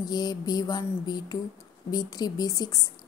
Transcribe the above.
A, B1, B2, B3, B6.